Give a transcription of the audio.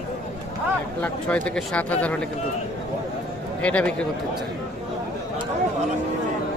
1 লাখ 6 থেকে 7 হাজার হলে কিন্তু এটা বিক্রি করতে চায়।